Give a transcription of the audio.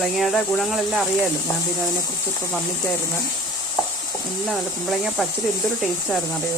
കുമ്പളങ്ങയുടെ ഗുണങ്ങളെല്ലാം അറിയാമല്ലോ. ഞാൻ പിന്നെ അതിനെക്കുറിച്ച് ഇപ്പോൾ വർണ്ണിക്കായിരുന്നു. എല്ലാം നല്ല കുമ്പളങ്ങ പച്ചടി എന്തൊരു ടേസ്റ്റായിരുന്നു അറിയോ.